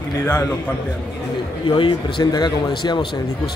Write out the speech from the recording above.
Tranquilidad de los pampeanos. Y hoy presente acá, como decíamos, en el discurso.